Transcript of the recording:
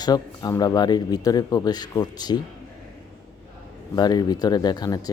দর্শক, আমরা বাড়ির ভিতরে প্রবেশ করছি, বাড়ির ভিতরে দেখানোর।